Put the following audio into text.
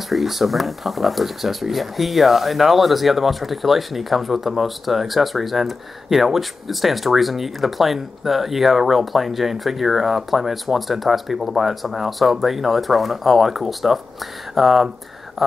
So Brandon, talk about those accessories. Yeah, he not only does he have the most articulation, he comes with the most accessories, and you know, which stands to reason. You have a real plain Jane figure. Playmates wants to entice people to buy it somehow, so they throw in a lot of cool stuff.